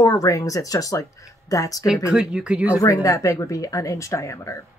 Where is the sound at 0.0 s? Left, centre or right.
Left.